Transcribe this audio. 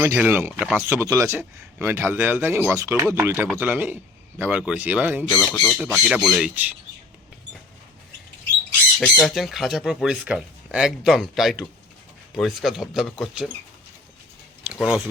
আমি ঢেলে নেবো। এটা 500 বোতল আছে। এবার ঢালতে ঢালতে আমি ওয়াশ করবো। 2 লিটার বোতল আমি ব্যবহার করেছি। এবার আমি ব্যবহার করতে করতে বাকিটা বলে দিচ্ছি। দেখতে পাচ্ছেন খাঁচা পুরো পরিষ্কার, একদম টাইটুক পরিষ্কার ধপধপে করছে, কোনো অসুবিধা।